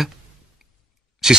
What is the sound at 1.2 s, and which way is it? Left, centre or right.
Speech, centre.